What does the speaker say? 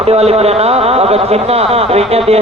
వాళ్ళు ఎప్పుడైనా ఒక చిన్న విజ్ఞప్తి.